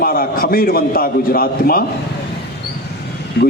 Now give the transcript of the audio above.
મારા ખમીરવંતા ગુજરાતમાં.